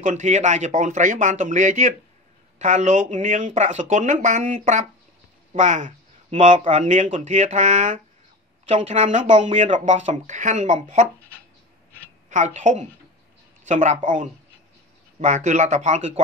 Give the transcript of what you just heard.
គុន្ធាដែលជាប្អូនស្រីបានទម្លាយទៀតថា លោកនាងប្រាក់សគុណនឹងបានប្រាប់បាទមកនាងគុន្ធាថា ចុងឆ្នាំហ្នឹងបងមានរបស់សំខាន់បំផុតហើយធំសម្រាប់ប្អូន បាទ គឺលទ្ធផលគឺគាត់។